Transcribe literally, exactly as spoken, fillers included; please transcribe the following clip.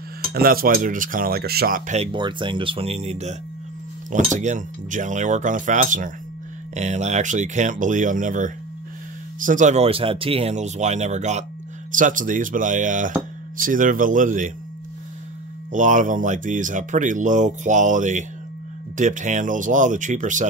And that's why they're just kinda like a shop pegboard thing, just when you need to, once again, generally work on a fastener. And I actually can't believe I've never, since I've always had T-handles, why I never got sets of these, but I uh, see their validity. A lot of them like these have pretty low quality dipped handles. A lot of the cheaper sets.